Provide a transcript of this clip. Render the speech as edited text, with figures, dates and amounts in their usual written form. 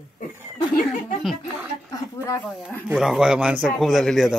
पुरा गोया. पुरा गोया माणसं खूप झालेली आता.